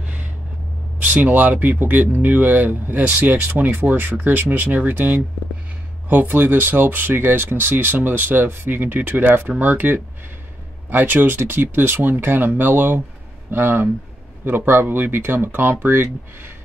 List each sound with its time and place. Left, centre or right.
0.0 s vehicle: right
1.0 s speech: right
3.1 s speech: right